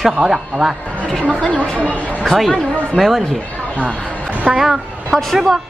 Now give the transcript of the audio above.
吃好点，好吧？吃什么和牛吃吗？可以，没问题啊。咋样？好吃不？